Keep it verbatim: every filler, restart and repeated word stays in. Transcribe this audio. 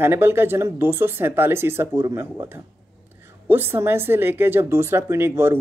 Hannibal का जन्म दो सौ सैंतालीस ईसा पूर्व में हुआ था। उस समय से लेकर जब दूसरा प्यूनिक वॉर।